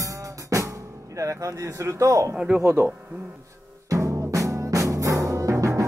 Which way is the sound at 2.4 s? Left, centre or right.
Centre.